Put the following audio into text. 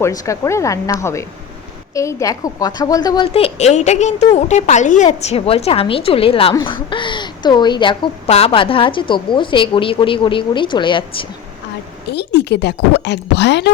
পরিষ্কার করে রান্না হবে। এই দেখো কথা বলতে বলতে এইটা কিন্তু উঠে পালিয়ে যাচ্ছে, বলছে আমিই চলে এলাম। তো এই দেখো পা বাঁধা আছে, তবুও সে গড়িয়ে গড়িয়ে গড়িয়ে গড়িয়ে চলে যাচ্ছে। আর এই দিকে দেখো এক ভয়ানক।